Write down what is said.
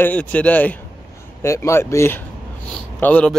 Today, it might be a little bit.